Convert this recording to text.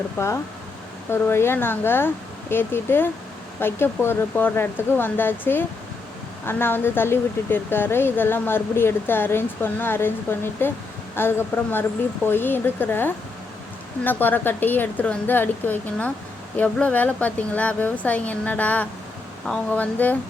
இருப்பாள். ஒரு வழியாக நாங்கள் ஏற்றிட்டு வைக்க போடுற இடத்துக்கு வந்தாச்சு. அண்ணா வந்து தள்ளி விட்டுட்டு இருக்காரு. இதெல்லாம் மறுபடியும் எடுத்து அரேஞ்ச் பண்ணணும். அரேஞ்ச் பண்ணிவிட்டு அதுக்கப்புறம் மறுபடியும் போய் இருக்கிற இன்னும் கொரக்கட்டையும் எடுத்துகிட்டு வந்து அடுக்கி வைக்கணும். எவ்வளோ வேலை பார்த்தீங்களா? விவசாயிங்க என்னடா அவங்க வந்து.